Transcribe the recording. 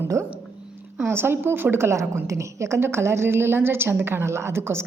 ಸ್ವಲ್ಪ food colour ಹಾಕ್ಕೊತೀನಿ, ಯಾಕಂದ್ರೆ colour ಇರಲಿಲ್ಲ ಅಂದರೆ ಚಂದ ಕಾಣಲ್ಲ, ಅದಕ್ಕೋಸ್ಕರ.